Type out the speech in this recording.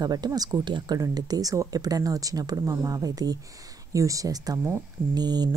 కాబట్టి మా స్కూటీ అక్కడ ఉండిద్ది. సో ఎప్పుడైనా వచ్చినప్పుడు మా మావయ్యది యూజ్ చేస్తాము. నేను.